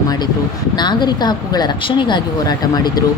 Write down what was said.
ಮಾಡಿದರು, ನಾಗರಿಕ ಹಕ್ಕುಗಳ ರಕ್ಷಣೆಗಾಗಿ ಹೋರಾಟ ಮಾಡಿದರು.